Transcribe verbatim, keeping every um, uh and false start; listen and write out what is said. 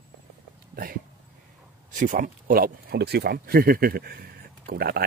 Đây. Siêu phẩm. Ô lộn, không được siêu phẩm. Cụ đã tay.